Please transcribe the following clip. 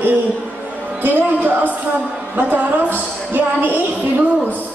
إيه؟ طلعت أصلا ما تعرفش يعني إيه فلوس.